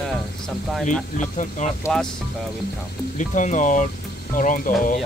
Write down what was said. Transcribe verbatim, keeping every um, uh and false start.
Uh, sometime Re- return uh, Atlas uh, will come. Return or around or. Yeah.